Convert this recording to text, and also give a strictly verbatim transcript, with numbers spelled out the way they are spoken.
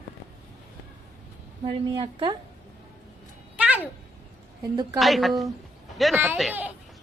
మరి మీ అక్క? కాదు. ఎందుకు కాదు? నేను హర్ట్ అయ్యాను.